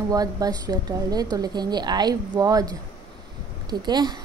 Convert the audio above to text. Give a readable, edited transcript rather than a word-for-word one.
Was bus yesterday, तो लिखेंगे I was, ठीक है।